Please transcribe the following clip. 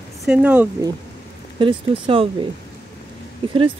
Synowi, Chrystusowi. I Chrystus